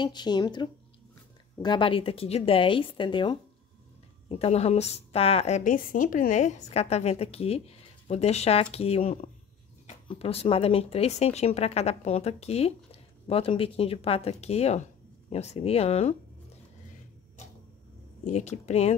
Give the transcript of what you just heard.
Centímetro, o gabarito aqui de 10, entendeu? Então, nós vamos tá, é bem simples, né? Esse catavento aqui. Vou deixar aqui aproximadamente 3 centímetros pra cada ponta aqui. Bota um biquinho de pato aqui, ó, me auxiliando. E aqui prendo.